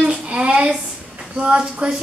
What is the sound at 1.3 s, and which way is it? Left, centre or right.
Speech, right.